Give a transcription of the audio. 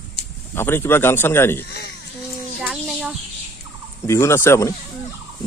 আপুনি কিবা গান চান গায় নেকি? গান নেগাওঁ। বিহু নাচে আপুনি?